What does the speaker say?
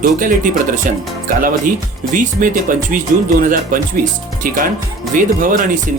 डोकॅलिटी प्रदर्शन. कालावधी 20 मे ते 25 जून 2025. ठिकाण वेद भवन आणि.